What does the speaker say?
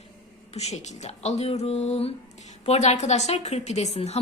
Bu şekilde alıyorum. Bu arada arkadaşlar kır pidesinin